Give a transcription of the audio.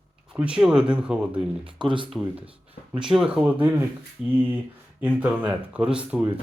Включили один холодильник, користуєтесь. Включили холодильник і інтернет, користуєтесь.